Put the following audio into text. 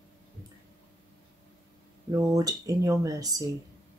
Lord, in your mercy.